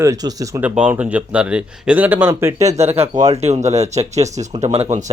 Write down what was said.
చూసి తీసుకుంటే బాగుంటుంది చెప్తున్నారు. ఎందుకంటే మనం పెట్టే ధరకు ఆ క్వాలిటీ ఉందా లేదా చెక్ చేసి తీసుకుంటే మనకు కొంత.